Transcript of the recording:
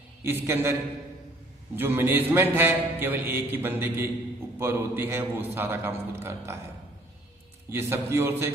इसके अंदर जो मैनेजमेंट है केवल एक ही बंदे के ऊपर होती है, वो सारा काम खुद करता है। ये सबकी ओर से।